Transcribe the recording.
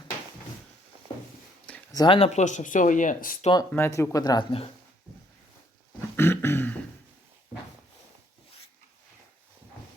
Загальна площа всього є 100 метрів квадратних.